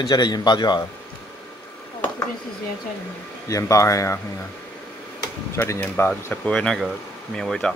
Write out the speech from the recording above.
加点盐巴就好了。哦，这边是直接加点盐。盐巴，哎呀，哎呀，加点盐巴才不会那个没有味道。